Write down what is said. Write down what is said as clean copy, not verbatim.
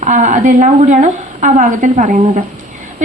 അതെല്ലാം കൂടിയാണ് ആ ഭാഗത്തിൽ പറയുന്നത്.